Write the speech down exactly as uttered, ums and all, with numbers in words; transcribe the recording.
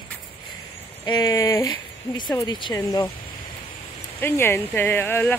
E vi stavo dicendo, e niente, la